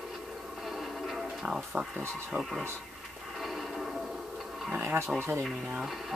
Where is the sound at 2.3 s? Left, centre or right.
Centre.